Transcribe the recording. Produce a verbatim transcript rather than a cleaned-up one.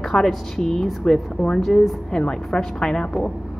Cottage cheese with oranges and like fresh pineapple.